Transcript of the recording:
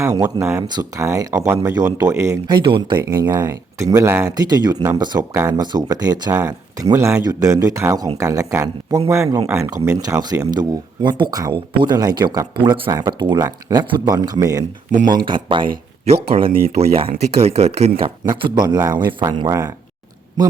าวงดน้ำสุดท้ายเอาบอลมาโยนตัวเองให้โดนเตะง่ายๆ ถึงเวลาที่จะหยุดนำประสบการณ์มาสู่ประเทศชาติ ถึงเวลาหยุดเดินด้วยเท้าของกันและกัน ว่างๆลองอ่านคอมเมนต์ชาวเสียมดู ว่าพวกเขาพูดอะไรเกี่ยวกับผู้รักษาประตูหลัก และฟุตบอลเขมร มุมมองถัดไป ยกกรณีตัวอย่างที่เคยเกิดขึ้นกับนักฟุตบอลลาวให้ฟังว่า เมื่อ